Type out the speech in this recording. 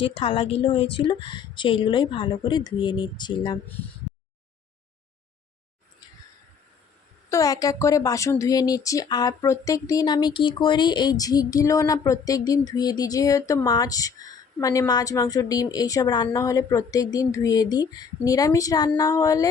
যে থালাগুলো হয়েছিল সেইগুলোই ভালো করে ধুয়ে নিচ্ছিলাম। তো এক এক করে বাসন ধুয়ে নিচ্ছি। আর প্রত্যেক দিন আমি কি করি, এই ঝিকগুলো না প্রত্যেক দিন ধুয়ে দিই, যেহেতু মাছ মাংস ডিম এইসব রান্না হলে প্রত্যেক দিন ধুয়ে দিই। নিরামিষ রান্না হলে।